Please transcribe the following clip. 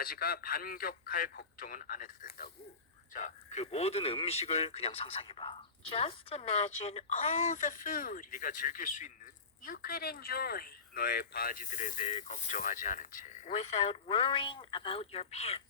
바지가 반격할 걱정은 안 해도 된다고. 자, 그 모든 음식을 그냥 상상해봐. Just imagine all the food 네가 즐길 수 있는 you could enjoy 너의 바지들에 대해 걱정하지 않은 채. without worrying about your pants.